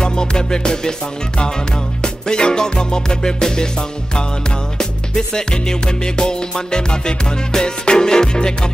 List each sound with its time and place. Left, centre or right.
0.0 s music: left
2.0 s music: left
4.7 s music: left